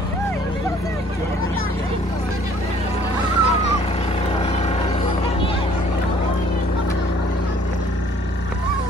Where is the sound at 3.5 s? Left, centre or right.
Centre.